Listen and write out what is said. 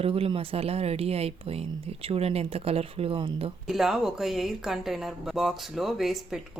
బొరుగుల masala ready అయిపోయింది. చూడండి ఎంత కలర్ఫుల్గా ఉందో. ఇలా ఒక ఎయిర్ కంటైనర్ బాక్స్లో వేసి పెట్టుకుంటే.